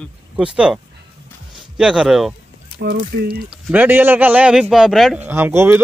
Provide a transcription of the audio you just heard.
कुछ तो क्या कर रहे हो? रोटी ब्रेड ये लड़का ले अभी ब्रेड हमको भी।